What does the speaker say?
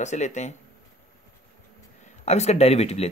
से लेते हैं। अब इसका डेरिवेटिव लेते।